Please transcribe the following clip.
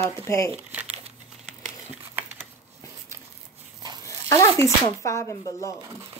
Out the pack. I got these from Five and Below.